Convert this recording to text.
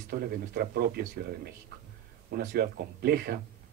Historia de nuestra propia Ciudad de México, una ciudad compleja.